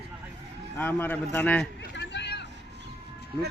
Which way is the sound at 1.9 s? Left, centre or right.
Left.